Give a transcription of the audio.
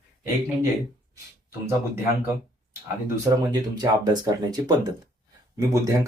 एक म्हणजे तुमचा बुद्ध्यांक आणि दुसरं म्हणजे तुमची अभ्यास करण्याची पद्धत. मी बुद्ध्यांक.